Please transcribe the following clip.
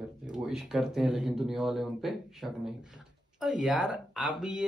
वो इश्क करते हैं लेकिन दुनिया वाले उन पे शक नहीं करते। यार अब ये।